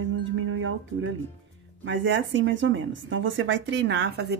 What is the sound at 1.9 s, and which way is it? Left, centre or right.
Speech, right.